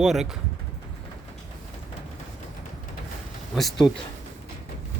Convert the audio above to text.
Дворик. Ось тут.